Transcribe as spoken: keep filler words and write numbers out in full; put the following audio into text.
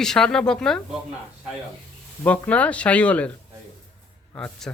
সার না বকনা? বকনা সাইওয়াল। বকনা শাহিওয়ালের। সাইওয়াল। আচ্ছা।